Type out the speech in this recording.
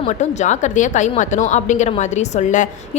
மட்டும் ஜாக்கிரதையாக கைமாற்றணும் அப்படிங்கிற மாதிரி சொல்ல.